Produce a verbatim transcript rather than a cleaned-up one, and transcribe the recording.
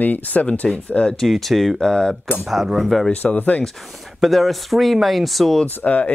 The seventeenth, uh, due to uh, gunpowder and various other things. But there are three main swords uh,